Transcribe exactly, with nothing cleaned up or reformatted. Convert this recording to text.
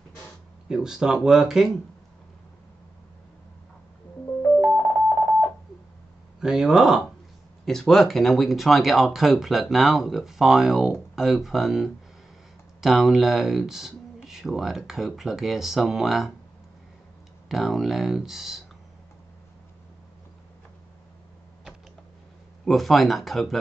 It will start working. There you are. It's working, and we can try and get our code plug now. We've got File, Open, Downloads. Sure, I had a code plug here somewhere. Downloads. We'll find that code plug.